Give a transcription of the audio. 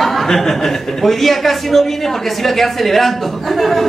Hoy día casi no viene porque se iba a quedar celebrando.